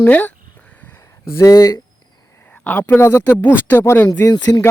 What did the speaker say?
যে আপনারা যাতে বুঝতে পারেন জিনসিন।